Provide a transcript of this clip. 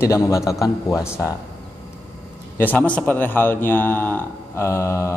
Tidak membatalkan puasa. Ya sama seperti halnya.